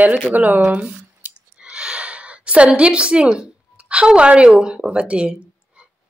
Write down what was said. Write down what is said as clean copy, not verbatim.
Lutuk alawm. Sandeep Singh, how are you? Va ti.